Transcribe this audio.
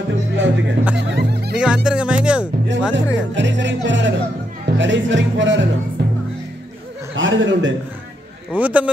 நீங்க வந்துருங்க மைனியோ, வந்துருங்க. கடைசி வரைக்கும் போராடணும், கடைசி வரைக்கும் போராடணும். ஆறுதல் உண்டு. ஊத்தம்.